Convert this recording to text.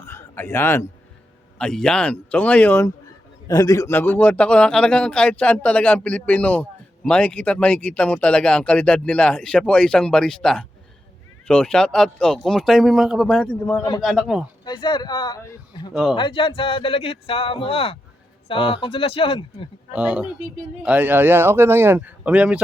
Ayan. Ayan. So ngayon, nagugulat ako na talagang kahit saan talaga ang Pilipino, makikita at makikita mo talaga ang kalidad nila. Siya po ay isang barista. So shout out. Oh, kumusta yung mga kababayan natin, yung mga kamag-anak mo? Hi sir, Oh. hi dyan sa Dalagit, sa Amua, sa Konsolasyon. Oh. May bibili. Ay, ayan, okay lang yan. Mamaya.